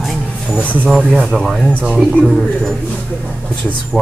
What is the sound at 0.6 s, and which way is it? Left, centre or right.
Speech, left.